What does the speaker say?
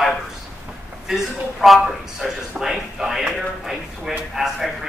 Fibers. Physical properties such as length, diameter, length to width, aspect